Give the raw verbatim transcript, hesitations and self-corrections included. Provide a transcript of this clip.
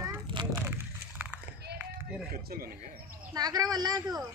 ನಾಗರವಲ್ಲ ಅದು.